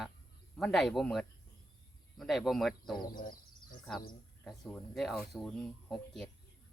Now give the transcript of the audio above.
มันได้บ่หมด มันได้บ่หมดโต ครับ กระศูนย์ได้เอา067